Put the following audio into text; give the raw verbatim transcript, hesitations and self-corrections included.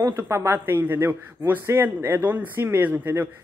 Ponto pra bater, entendeu? Você é dono de si mesmo, entendeu?